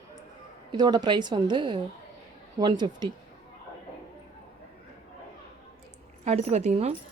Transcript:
இதோட ப்ரைஸ் வந்து 150. அடுத்து பார்த்திங்கன்னா.